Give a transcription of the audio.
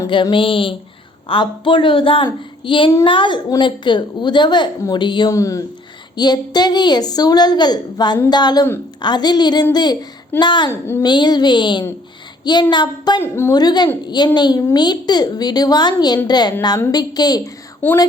தங்கமே, அப்பொழுதுதான் என்னால் உனக்கு உதவ முடியும். எத்தகைய சூழல்கள் வந்தாலும் அதிலிருந்து நான் மீள்வேன். என் அப்பன் முருகன் என்னை மீட்டு விடுவான் என்ற நம்பிக்கை உனக்கு.